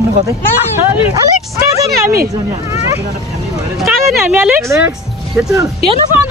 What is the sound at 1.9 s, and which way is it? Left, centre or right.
Speech, right.